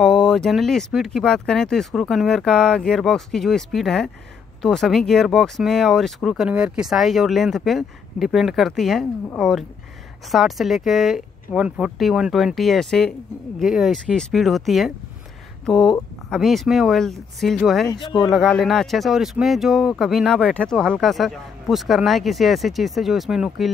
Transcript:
और generally speed की बात करें तो स्क्रू कन्वेयर का गियर बॉक्स की जो स्पीड है तो सभी गियर बॉक्स में और स्क्रू कन्वेयर की साइज़ और लेंथ पे डिपेंड करती है। और 60 से लेके 140 120 ऐसे इसकी स्पीड होती है। तो अभी इसमें ऑयल सील जो है इसको लगा लेना अच्छे से, और इसमें जो कभी ना बैठे तो हल्का सा पुश करना है किसी ऐसी चीज़ से जो इसमें नुकीली।